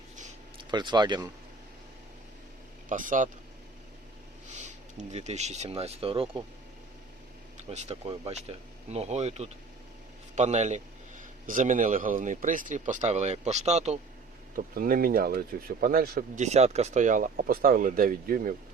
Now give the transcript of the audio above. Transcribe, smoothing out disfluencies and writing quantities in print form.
Volkswagen Passat 2017 року. Ось такою, бачите, ногою тут в панелі. Замінили головний пристрій, поставили як по штату. Тобто не міняли цю всю панель, щоб десятка стояла, а поставили 9 дюймів.